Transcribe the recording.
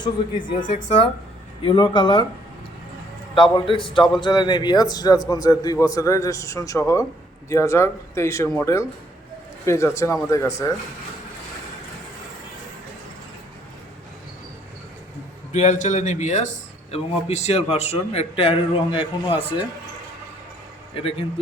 Suzuki GSXR, yellow colour, double disc, double channel ABS, সিরাজগঞ্জের 2 বছরের registration সহ 2023-এর model পেয়ে যাচ্ছেন আমাদের কাছে। Dual channel ABS এবং অফিসিয়াল ভার্সন। এর টায়ারের রং এখনও আছে, এটা কিন্তু।